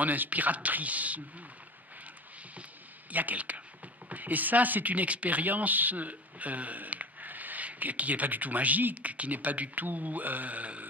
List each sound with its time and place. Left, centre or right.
0.0 s speech: right
3.1 s speech: right
4.1 s speech: right
8.9 s speech: right